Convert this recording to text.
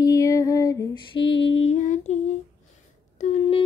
Harshi.